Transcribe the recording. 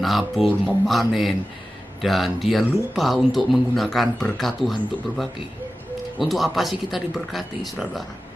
Menabur, memanen, dan dia lupa untuk menggunakan berkat Tuhan untuk berbagi. Untuk apa sih kita diberkati, saudara?